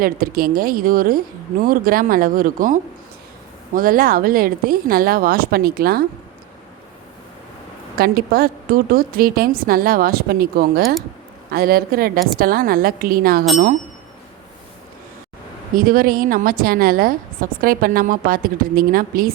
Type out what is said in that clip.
எடுத்திருக்கேங்க. இது ஒரு 100 கிராம் அளவு இருக்கும். முதல்ல அவலை எடுத்து நல்லா வாஷ் பண்ணிக்கலாம். கண்டிப்பாக 2 to 3 times நல்லா வாஷ் பண்ணிக்கோங்க. அதில் இருக்கிற டஸ்ட்டெல்லாம் நல்லா க்ளீன் ஆகணும். இதுவரையும் நம்ம சேனலை சப்ஸ்கிரைப் பண்ணாமல் பார்த்துக்கிட்டு இருந்தீங்கன்னா ப்ளீஸ்.